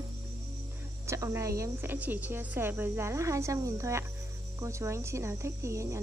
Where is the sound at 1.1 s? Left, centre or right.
Centre.